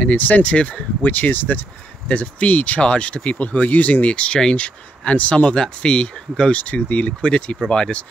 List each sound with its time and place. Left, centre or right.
0.0 s speech: left
6.6 s speech: left